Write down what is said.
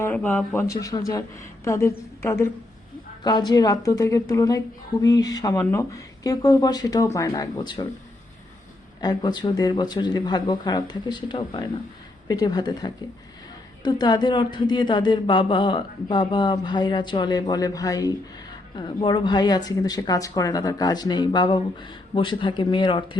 বা 50,000 তাদের তাদের কাজের আত্মত্যাগের তুলনায় খুবই সামান্য। কেউ কেউ আবার সেটাও পায় না, এক বছর, এক বছর, দেড় বছর যদি ভাগ্য খারাপ থাকে সেটাও পায় না, পেটে ভাতে থাকে। তো তাদের অর্থ দিয়ে তাদের বাবা বাবা ভাইরা চলে, বলে ভাই, বড় ভাই আছে কিন্তু সে কাজ করে না, তার কাজ নেই, বাবা বসে থাকে মেয়ের অর্থের।